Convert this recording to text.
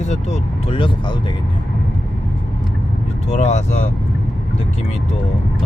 여기서 또 돌려서 가도 되겠네요. 돌아와서 느낌이 또.